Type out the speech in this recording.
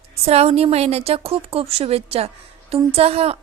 श्रावणी महिन्याच्या खूप खूप शुभेच्छा. तुमचा हा.